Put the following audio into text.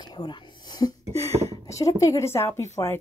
Okay, hold on. I should have figured this out before I